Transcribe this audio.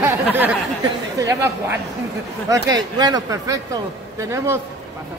Se llama Juan. Ok, bueno, perfecto. Tenemos.